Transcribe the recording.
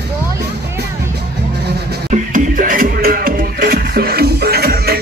Voy, espérame. Y traigo la otra, solo para.